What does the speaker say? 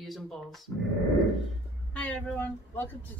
Using balls. Hi everyone, welcome to